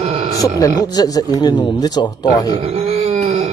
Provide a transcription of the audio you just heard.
Sut le lut jet jet in nom di chu tua hi.